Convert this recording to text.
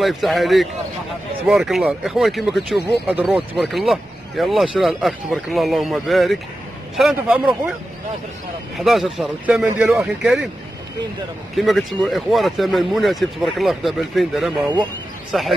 الله يفتح عليك تبارك الله. الاخوان كما كتشوفوا هذا الرود تبارك الله، يلاه شراه الأخ تبارك الله اللهم بارك. شحال عنده في عمره خويا؟ 11 شهر. 11 شهر. الثمن ديالو أخي الكريم؟ 2000 درهم. كما كتسموا الاخوان الثمن مناسب تبارك الله، خدا ب 2000 درهم. ها هو صحة.